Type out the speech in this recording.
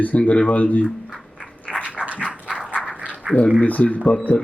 Singh Grewal ji, Mrs. Patar.